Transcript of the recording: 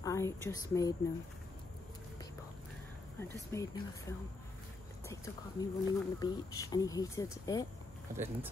I just made Noah, people, I just made Noah film a TikTok of me running on the beach and he hated it. I didn't.